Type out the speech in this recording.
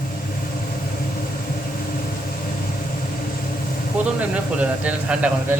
প্রথমটা এমনি খোলে না, তেল ঠান্ডা করে।